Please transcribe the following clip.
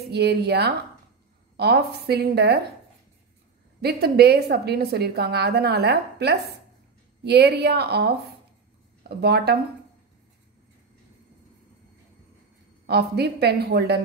Area of cylinder with base அப்படின்னு சொல்லியிருக்காங்க. அதனால் plus area of bottom of the pen holder.